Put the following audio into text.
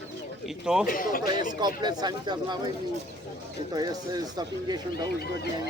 I tu? To jest komplet samica z małymi. I to jest 150 do uzgodnienia.